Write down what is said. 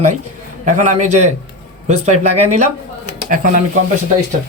নাই। এখন আমি যে হোস পাইপ লাগাই নিলাম, এখন আমি কম্প্রেসারটা স্টার্ট।